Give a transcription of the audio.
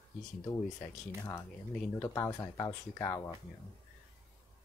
以前都會成日掀下嘅。咁你見到都包晒包書膠啊咁樣。